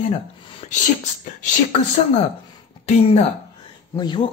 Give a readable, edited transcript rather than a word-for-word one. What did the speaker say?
Eina shitkasangabingna ngayo.